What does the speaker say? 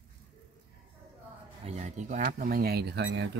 Bây giờ chỉ có áp nó mới ngay được thôi nghe chú.